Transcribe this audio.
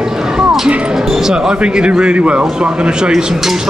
Oh. So I think you did really well, so I'm going to show you some cool stuff.